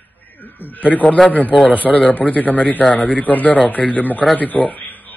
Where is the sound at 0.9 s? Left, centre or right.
Left.